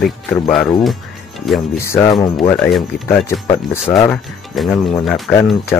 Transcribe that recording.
Trik terbaru yang bisa membuat ayam kita cepat besar dengan menggunakan